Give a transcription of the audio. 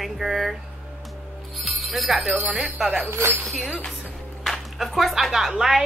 Hanger. It's got bells on it. Thought that was really cute. Of course, I got lights.